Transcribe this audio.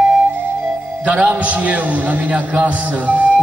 Dar am și eu la mine acasă.